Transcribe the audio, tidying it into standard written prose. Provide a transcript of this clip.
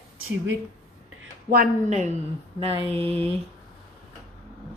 ชีวิต วันหนึ่งใน